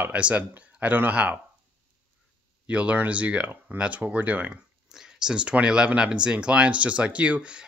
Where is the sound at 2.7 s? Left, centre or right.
Centre.